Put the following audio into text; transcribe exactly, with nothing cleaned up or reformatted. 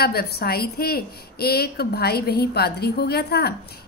व्यवसायी थे। एक भाई वहीं पादरी हो गया था।